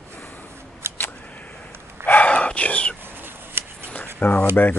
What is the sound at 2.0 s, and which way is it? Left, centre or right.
Whispering, left.